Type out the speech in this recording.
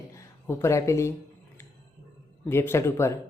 ઉપર આપેલી વેબસાઇટ ઉપર.